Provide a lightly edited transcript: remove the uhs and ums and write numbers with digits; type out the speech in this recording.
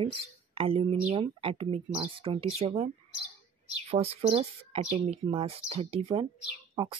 Aluminium atomic mass 27, phosphorus atomic mass 31.